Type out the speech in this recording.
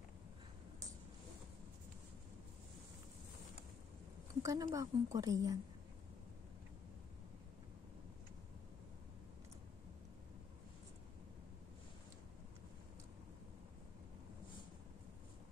Mukha na ba akong Korean?